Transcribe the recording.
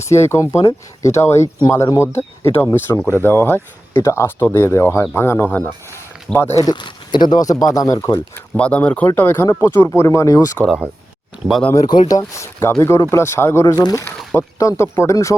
ACI কোম্পানির, এটাও এই মালের মধ্যে এটাও মিশ্রণ করে দেওয়া হয়, এটা আস্ত দিয়ে দেওয়া হয়, ভাঙানো হয় না। এটা দেওয়া আছে বাদামের খোল। বাদামের খোলটাও এখানে প্রচুর পরিমাণে ইউজ করা হয়। বাদামের খোলটা গাভী গরু প্লাস ষাঁড় গরুর জন্য অত্যন্ত প্রোটিন।